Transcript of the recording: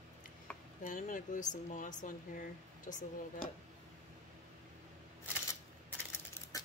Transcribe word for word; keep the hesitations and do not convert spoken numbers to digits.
Then I'm gonna glue some moss on here, just a little bit.